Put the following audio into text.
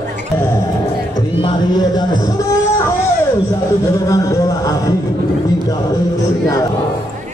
Terima Rio dan oh, satu dorongan bola api 3 poin sinyal.